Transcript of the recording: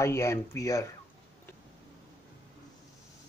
Ampere.